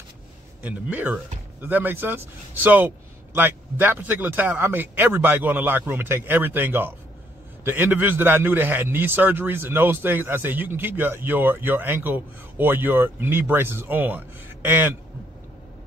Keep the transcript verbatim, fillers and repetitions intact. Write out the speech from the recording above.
In the mirror. Does that make sense? So, like that particular time, I made everybody go in the locker room and take everything off. The individuals that I knew that had knee surgeries and those things, I said, you can keep your, your, your ankle or your knee braces on. And